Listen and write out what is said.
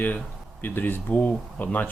Під різьбу 1.